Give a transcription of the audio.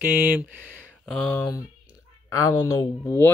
game. I don't know what.